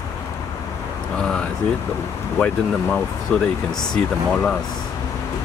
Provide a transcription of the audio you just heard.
Ah, see, widen the mouth so that you can see the molars.